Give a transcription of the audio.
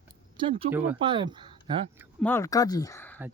त्यांची कृपा आहे. हां. मालकाची.